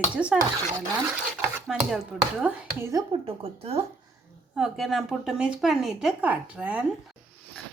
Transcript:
வச்சு சாப்பிடலாம். மஞ்சள் புட்டு, இது புட்டு குத்து. ஓகே, நான் புட்டு மிக்ஸ் பண்ணிவிட்டு காட்டுறேன்.